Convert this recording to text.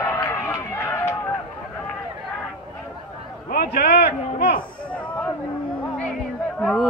Come on, Jack! Come on! Ooh.